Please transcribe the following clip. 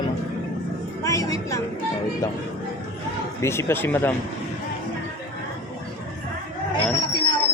Bye, wait lang. Oh, wait lang. Busy pa si madam. Ayan. Kaya pala tinawag.